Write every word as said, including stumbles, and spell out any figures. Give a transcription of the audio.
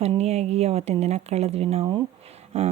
ಫನ್ನಿಯಾಗಿ ಅವತ್ತಿನ ದಿನ ಕಳೆದ್ವಿ ನಾವು.